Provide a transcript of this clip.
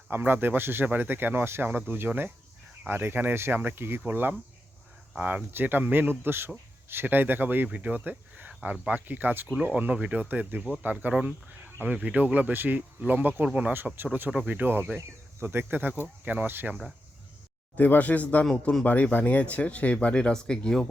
আমরা দেবাশিসের বাড়িতে কেন আসছি আমরা দুজনে, আর এখানে এসে আমরা কি কি করলাম, আর যেটা মেন উদ্দেশ্য সেটাই দেখাবো এই ভিডিওতে। আর বাকি কাজগুলো অন্য ভিডিওতে দিব, তার কারণ আমি ভিডিওগুলো বেশি লম্বা করব না, সব ছোট ছোট ভিডিও হবে। তো দেখতে থাকো কেন আসছি আমরা। দেবাশিস দা নতুন বাড়ি বানিয়েছে, সেই বাড়ির আজকে গৃহ।